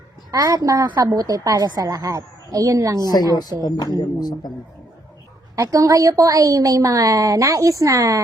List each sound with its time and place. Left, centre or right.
0.3 s a woman's voice: right
3.6 s speech: left
5.5 s a woman's voice: right